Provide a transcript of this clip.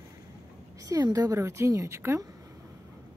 Всем доброго денечка.